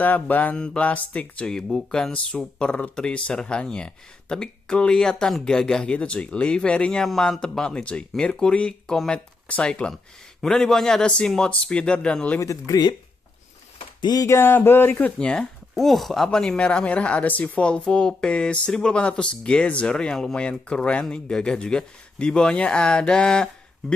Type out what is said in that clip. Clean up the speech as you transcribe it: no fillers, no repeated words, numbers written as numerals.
Ban plastik cuy, bukan super tricerhanya. Tapi kelihatan gagah gitu cuy. Liverynya mantep banget nih cuy. Mercury Comet Cyclone. Kemudian di bawahnya ada si Mod Speeder dan Limited Grip. Tiga berikutnya. Apa nih merah-merah, ada si Volvo P1800 Geyser yang lumayan keren nih, gagah juga. Di bawahnya ada